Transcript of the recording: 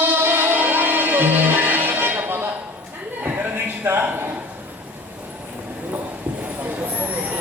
Dikshita.